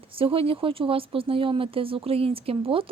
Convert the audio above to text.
Сьогодні хочу вас познайомити з українським ботом.